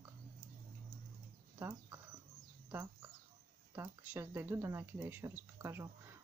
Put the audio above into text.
Так, так, так. Сейчас дойду до накида, еще раз покажу.